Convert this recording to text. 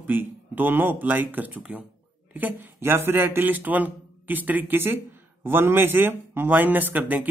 B दोनों apply कर चुके हो, ठीक है। या फिर at least one किस तरीके से, वन में से माइनस कर दें।